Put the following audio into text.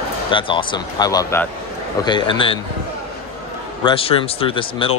That's awesome. I love that. Okay, and then restrooms through this middle